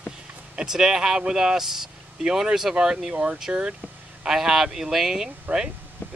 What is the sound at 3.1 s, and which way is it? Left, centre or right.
Speech, right.